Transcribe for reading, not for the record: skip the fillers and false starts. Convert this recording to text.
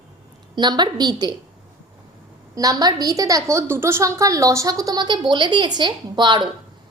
Number বিতে দেখো, দুটো সংখ্যার লসাগু তোমাকে বলে দিয়েছে 12।